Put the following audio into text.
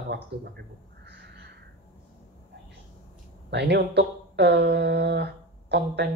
Waktu, Bapak Ibu. Nah, ini untuk konten.